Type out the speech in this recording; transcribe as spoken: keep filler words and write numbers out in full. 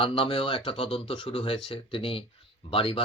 তার নামেও একটা তদন্ত শুরু হয়েছে। তিনি বাড়ি।